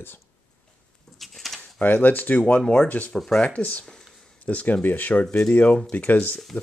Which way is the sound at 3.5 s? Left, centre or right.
Left.